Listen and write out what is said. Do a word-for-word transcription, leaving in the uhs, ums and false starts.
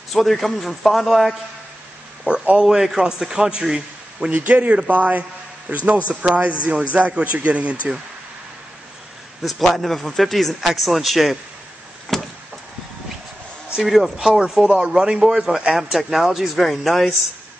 So whether you're coming from Fond du Lac or all the way across the country, when you get here to buy, there's no surprises. You know exactly what you're getting into. This Platinum F one fifty is in excellent shape. See, we do have power fold-out running boards by A M Technologies, very nice.